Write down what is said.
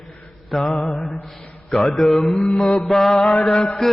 তার কদম মোবারক।